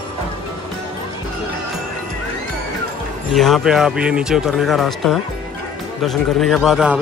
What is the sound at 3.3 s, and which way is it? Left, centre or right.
Speech, centre.